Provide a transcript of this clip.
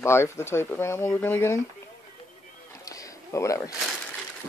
Buy for the type of animal we're going to be getting. But whatever.